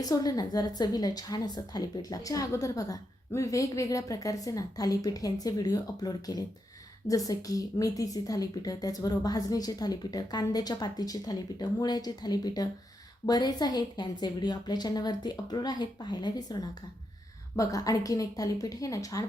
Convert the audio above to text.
सोडलं ना जरा चवीला छान असं थालीपीठ लागतं. त्याच्या अगोदर बघा, मी वेगवेगळ्या प्रकारचे ना थालीपीठ यांचे व्हिडिओ अपलोड केलेत, जसं की मेथीची थालीपीठं, त्याचबरोबर भाजणीची थालीपीठं, कांद्याच्या पातीची थालीपीठं, मुळ्याची थालीपीठं, बरेच आहेत. यांचे व्हिडिओ आपल्या चॅनलवरती अपलोड आहेत, पाहायला विसरू नका. बघा, आणखीन एक थालीपीठ हे ना छान.